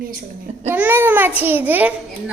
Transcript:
என்னது மாச்சி இது?